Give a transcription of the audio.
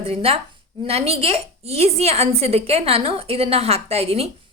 ನನಗೆ ಈಸಿ ಅನಿಸಿದ್ದಕ್ಕೆ ನಾನು ಇದನ್ನು ಹಾಕ್ತಾಯಿದ್ದೀನಿ.